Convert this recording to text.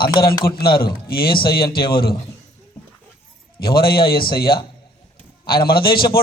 అందరు అనుకుంటున్నారు ఈ యేసయ్య అంటే ఎవరు, ఎవరయ్యా యేసయ్య? ఆయన మన దేశపోడు.